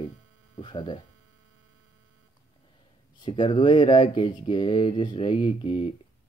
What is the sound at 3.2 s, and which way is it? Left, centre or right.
Speech, centre.